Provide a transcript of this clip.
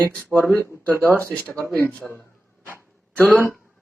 Next পর্বে উত্তর দেওয়ার চেষ্টা করবো ইনশাল্লাহ। চলুন।